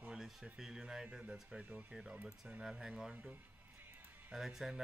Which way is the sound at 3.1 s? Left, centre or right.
Right.